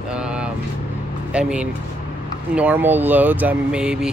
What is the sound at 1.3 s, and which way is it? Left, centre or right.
Speech, centre.